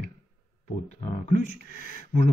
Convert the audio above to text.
под ключ. Можно.